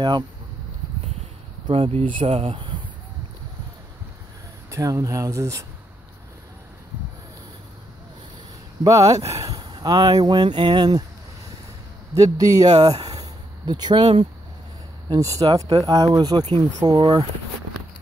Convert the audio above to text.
Out in front of these townhouses. But I went and did the trim and stuff that I was looking for.